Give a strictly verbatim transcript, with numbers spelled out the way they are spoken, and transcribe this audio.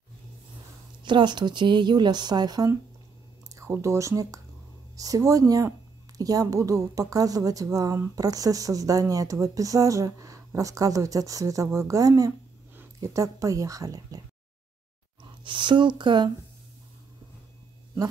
Здравствуйте, я Юля Сайфан, художник. Сегодня я буду показывать вам процесс создания этого пейзажа, рассказывать о цветовой гамме. Итак, поехали. Ссылка на